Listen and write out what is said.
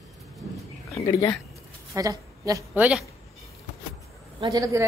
આગળ જા, હા, જા જા, હવે જા. હા, લગી.